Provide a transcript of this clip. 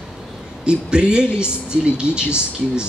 И прелесть элегических.